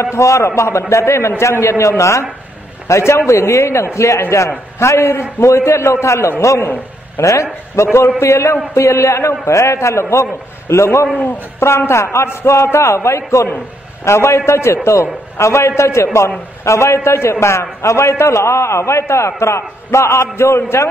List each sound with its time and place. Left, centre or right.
0.0 s a man's voice: left
0.6 s a man's voice: left
2.9 s a man's voice: left
3.3 s a man's voice: left
4.7 s a man's voice: left
11.6 s a man's voice: left
14.0 s a man's voice: left
16.6 s a man's voice: left